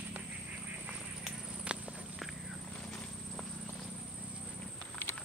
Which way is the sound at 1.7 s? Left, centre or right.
Right.